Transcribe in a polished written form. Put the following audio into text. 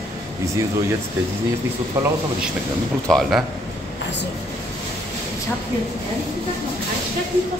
Die sehen jetzt nicht so toll aus, aber die schmecken irgendwie brutal, ne? Also, ich habe jetzt ehrlich gesagt noch kein schlechtes.